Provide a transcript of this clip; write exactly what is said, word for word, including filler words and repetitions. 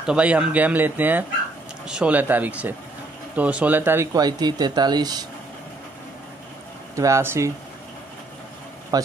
तो भाई हम गेम लेते हैं सोलह तारीख से। तो सोलह तारीख को आई थी तैंतालीस, तिरासी।